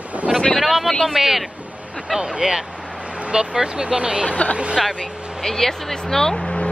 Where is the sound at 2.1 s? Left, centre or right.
Right.